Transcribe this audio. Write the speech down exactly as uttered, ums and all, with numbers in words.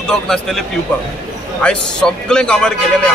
उदक नासतलें पिवपाक. आयज सगळें काबार केलेलें.